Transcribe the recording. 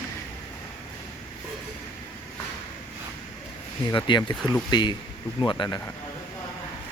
นี่ก็เตรียมจะขึ้นลูกตีลูกนวดแล้วนะครับ